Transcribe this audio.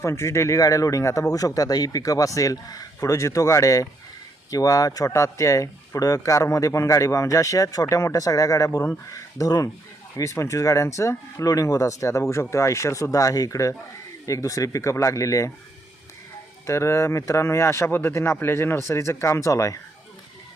25 daily गाड्या loading. आता बघू शकतो, आता ही पिकअप असेल, पुढं जितो गाड्या आहे किंवा छोटा हत्ती आहे, पुढं कारमध्ये पण गाडी, म्हणजे अशा छोट्या मोठ्या सगळ्या गाड्या भरून धरून 20-25 गाड्यांचं लोडिंग होत असते. आता बघू शकतो, आयशरसुद्धा आहे इकडं, एक दुसरी पिकअप लागलेली आहे. तर मित्रांनो, या अशा पद्धतीने आपल्या जे नर्सरीचं काम चालू आहे.